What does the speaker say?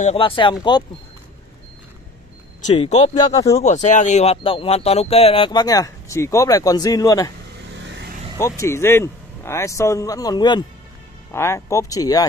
Các bác xem cốp, chỉ cốp nhá, các thứ của xe thì hoạt động hoàn toàn ok đây các bác nha. Chỉ cốp này còn zin luôn này, cốp chỉ zin. Đấy, sơn vẫn còn nguyên. Đấy, cốp chỉ này.